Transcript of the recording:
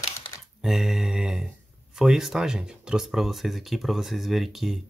Foi isso, tá, gente? Trouxe pra vocês aqui, pra vocês verem que